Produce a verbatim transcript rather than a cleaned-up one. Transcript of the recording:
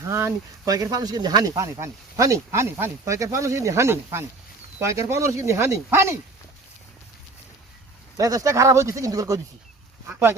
হানি কয়েকের মানুষ কিন্তু হানি। Funny funny. হানি। Funny funny. কয়েকের মানুষ কিন্তু হানি। ফানি। কয়েকের মানুষ কিন্তু হানি। ফানি। মেজাজটা খারাপ হয়ে গেছে কিন্তু কই দিছি।